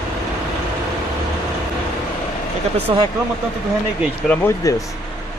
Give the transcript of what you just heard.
Por que a pessoa reclama tanto do Renegade, pelo amor de Deus?